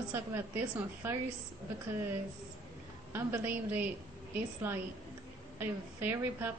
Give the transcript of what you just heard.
Talk about this one first because I believe that it's like a very popular.